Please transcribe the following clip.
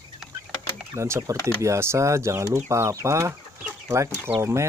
Dan seperti biasa, jangan lupa apa? Like, komen.